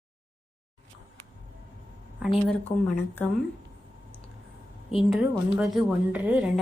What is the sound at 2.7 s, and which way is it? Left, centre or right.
Speech, left.